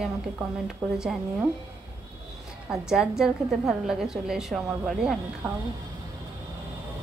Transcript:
আমাকে কমেন্ট করে জানিও। আর যার যার খেতে ভালো লাগে চলে এসো আমার বাড়ি, আমি খাওয়াবো।